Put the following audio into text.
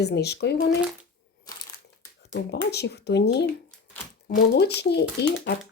Знижкою вони. Хто бачив, хто ні. Молочні і.